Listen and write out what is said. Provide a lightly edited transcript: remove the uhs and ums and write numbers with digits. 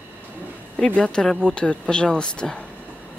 Ребята работают, пожалуйста.